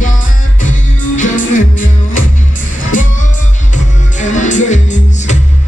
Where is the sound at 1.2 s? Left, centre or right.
Left.